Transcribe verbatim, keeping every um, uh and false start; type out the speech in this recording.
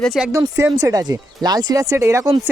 আছে, একদম same set আছে, লাল শিরার সেট এরকম।